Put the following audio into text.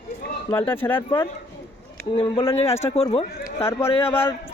মালটা ফেলার পর বললাম যে কাজটা করব। তারপরে আবার।